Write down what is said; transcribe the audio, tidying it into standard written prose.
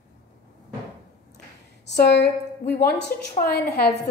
So we want to try and have the